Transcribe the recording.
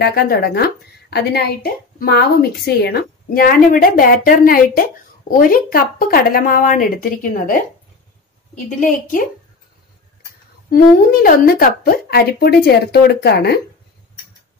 ഉണ്ടാക്കാൻ തുടങ്ങാം. അതിനായിട്ട് മാവ് മിക്സ് ചെയ്യണം. ഞാനിവിടെ ബാറ്ററിനായിട്ട് 1 കപ്പ് കടലമാവാണ് എടുത്തിരിക്കുന്നത്. ഇതിലേക്ക് 1/3 കപ്പ് അരിപ്പൊടി ചേർത്ത് കൊടുക്കുകയാണ്.